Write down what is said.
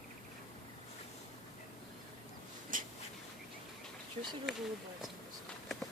Чего Сережа улыбается?